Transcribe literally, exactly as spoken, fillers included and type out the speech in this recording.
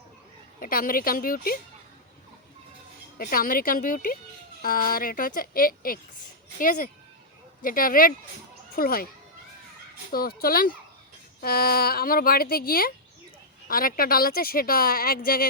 এটা American beauty, এটা American beauty, আর এটা হচ্ছে এ এক্স, ঠিক আছে, যেটা রেড ফুল হয়। তো চলেন আমার বাড়িতে গিয়ে আর একটা ডাল আছে, সেটা এক জায়গায়।